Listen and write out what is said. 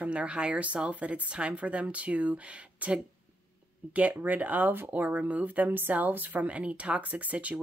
From their higher self that it's time for them to get rid of or remove themselves from any toxic situation.